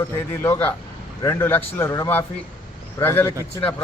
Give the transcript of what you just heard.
తేదీలోగా 2 లక్షల రుణమాఫీ, ప్రజలకు ఇచ్చిన.